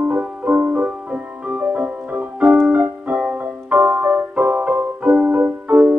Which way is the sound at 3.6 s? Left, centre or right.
Right.